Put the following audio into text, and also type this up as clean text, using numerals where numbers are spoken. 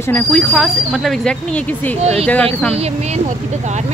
है कोई ख़ास मतलब एग्जैक्ट नहीं है किसी जगह के सामने। ये मेन मोती बाजार में।